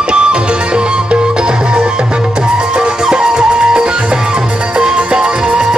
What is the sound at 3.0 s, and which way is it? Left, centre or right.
Music, right.